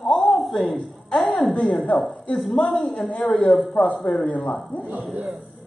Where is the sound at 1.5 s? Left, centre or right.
Left.